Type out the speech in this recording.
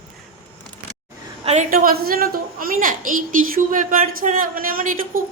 আর একটা কথা জানো তো, আমি না এই টিস্যু পেপার ছাড়া মানে আমার এটা খুব।